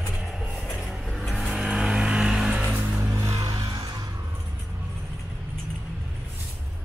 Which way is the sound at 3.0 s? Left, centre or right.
Right.